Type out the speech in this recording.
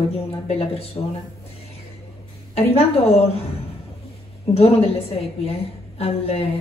Di una bella persona. Arrivato il giorno delle esequie, alle